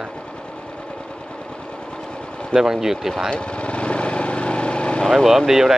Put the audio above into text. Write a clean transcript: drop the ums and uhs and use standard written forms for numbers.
Lê Văn Duyệt thì phải. Rồi mấy bữa em đi vô đây.